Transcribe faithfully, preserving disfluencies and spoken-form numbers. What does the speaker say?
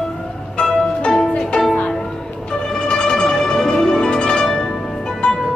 佢咪真係驚晒。